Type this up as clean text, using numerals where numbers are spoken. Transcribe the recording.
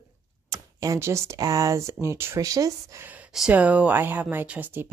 and just as nutritious. So I have my trusty